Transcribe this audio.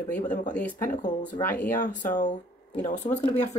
to be, but then we've got the Ace of Pentacles right here. So, you know, someone's going to be offering